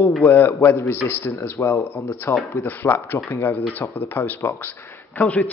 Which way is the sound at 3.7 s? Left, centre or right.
Left.